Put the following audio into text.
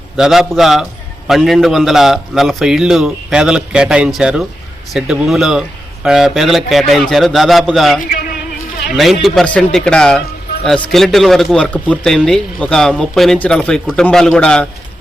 దాదాపుగా 1240 ఇళ్లు పేదలకు కేటాయించారు. సెంటు భూమిలో పేదలకు కేటాయించారు. దాదాపుగా 90% ఇక్కడ స్కెలిటల్ వరకు వర్క్ పూర్తయింది. ఒక 30 నుంచి 40 కుటుంబాలు కూడా.